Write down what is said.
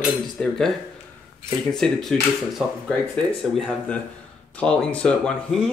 Let me just, there we go. So you can see the two different type of grates there. So we have the tile insert one here.